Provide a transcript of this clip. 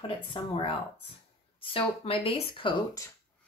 Put it somewhere else. So my base coat.